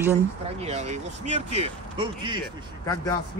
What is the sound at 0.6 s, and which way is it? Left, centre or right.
Speech, centre.